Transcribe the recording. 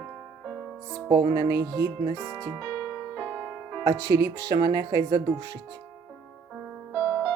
сповнений гідності, а чи ліпше мене хай задушить.